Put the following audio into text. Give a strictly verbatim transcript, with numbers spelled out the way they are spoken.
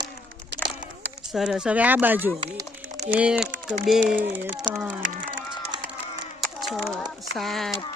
સરસ. હવે આ બાજુ. એક, બે, ત્રણ, છ, સાત.